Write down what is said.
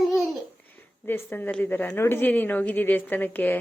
ದೇವಸ್ಥಾನದಲ್ಲಿ ಇದ್ದಾರ? ನೋಡಿದೀನಿ, ನೀನು ಹೋಗಿದ್ದಿ ದೇವಸ್ಥಾನಕ್ಕೆ?